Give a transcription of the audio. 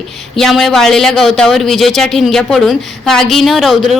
यामुळे वाळलेल्या गवतावर विजेच्या ठिणग्या पडून आगीनं रौद्र.